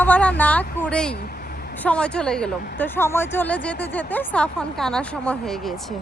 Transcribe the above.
বাড়া না করেই সময় চলে গেল। তো সময় চলে যেতে যেতে সাফওয়ানকে আনার সময় হয়ে গিয়েছে।